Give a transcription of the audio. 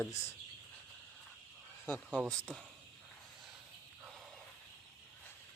অবস্থা।